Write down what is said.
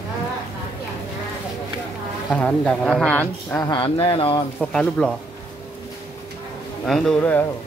อาหารอย่างอร่อย อาหารแน่นอน พ่อค้ารูปหล่อ ลองดูด้วยครับผม